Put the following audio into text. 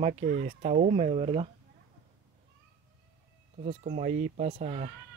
Que está húmedo, ¿verdad? Entonces como ahí pasa.